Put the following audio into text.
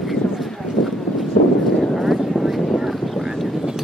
They're already lining up for it.